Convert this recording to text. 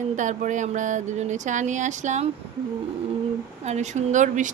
তারপরে আমরা দুজনে চা নিয়ে আসলাম। আর সুন্দর বৃষ্টি।